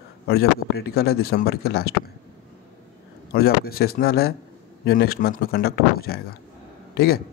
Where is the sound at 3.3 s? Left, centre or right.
Left.